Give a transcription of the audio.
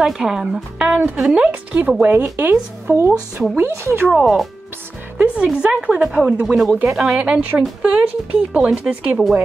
I can. And the next giveaway is for Sweetie Drops. This is exactly the pony the winner will get. I am entering 30 people into this giveaway.